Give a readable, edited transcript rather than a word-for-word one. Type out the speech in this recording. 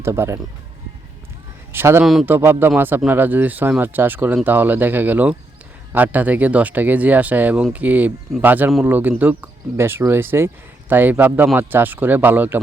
পারেন। সাধারণত পাবদা মাছ আপনারা যদি 6 মাস চাষ করেন তাহলে দেখা গেল 8টা থেকে 10টা কেজি আসে এবং কি বাজার মূল্য কিন্তু বেশ রয়েছে। তাই এই পাবদা মাছ চাষ করে ভালো একটা।